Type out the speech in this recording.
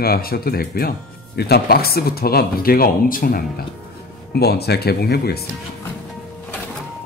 생각하셔도 되고요. 일단 박스부터가 무게가 엄청납니다. 한번 제가 개봉해 보겠습니다.